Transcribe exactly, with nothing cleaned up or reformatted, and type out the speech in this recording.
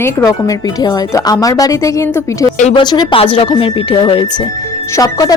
রকমের পিঠে হয়। তো আমার বাড়িতে কিন্তু পিঠে এই বছরে পাঁচ রকমের পিঠে হয়েছে। সবকটা।